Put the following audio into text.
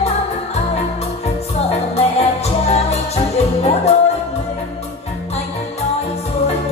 Thăm anh, sợ mẹ cha hay chuyện của đôi mình. Anh nói rồi.